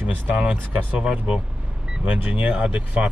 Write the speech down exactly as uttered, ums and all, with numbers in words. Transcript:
Musimy stanąć, skasować, bo będzie nieadekwatnie.